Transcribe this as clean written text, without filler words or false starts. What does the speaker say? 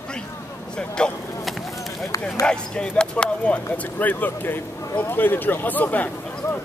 3, set, go. Right there. Nice, Gabe. That's what I want. That's a great look, Gabe. Go play the drill. Hustle back.